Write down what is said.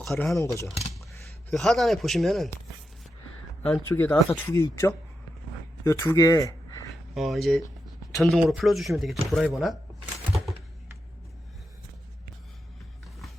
역할을 하는 거죠. 그 하단에 보시면은 안쪽에 나사 두 개 있죠? 요 두 개 이제 전동으로 풀어주시면 되겠죠. 드라이버나.